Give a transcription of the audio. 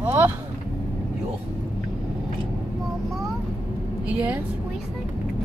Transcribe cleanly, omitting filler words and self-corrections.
Oh. Yo. Mama. Yes. We.